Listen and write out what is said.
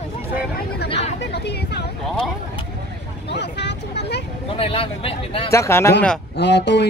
Chắc khả năng là tôi.